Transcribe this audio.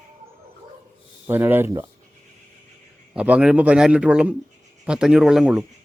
17,000 രൂപ. അപ്പോൾ അങ്ങനെ വരുമ്പോൾ 16 ലിറ്റർ വെള്ളം 1500 വെള്ളം കൊള്ളും.